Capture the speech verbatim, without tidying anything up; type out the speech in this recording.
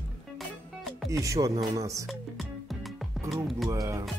И еще одна у нас круглая.